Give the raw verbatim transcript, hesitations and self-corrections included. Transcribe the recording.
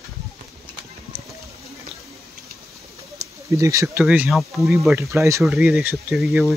ये देख सकते हो यहाँ पूरी बटरफ्लाई उड़ रही है, देख सकते हो ये वो।